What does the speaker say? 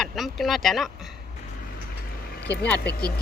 ดนำเนาะจ้ะเนาะ เก็บยอดไปกิน